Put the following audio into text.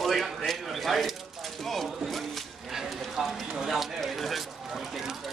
Oh, they ended up fighting. Oh, what? And the cop, you know, down there.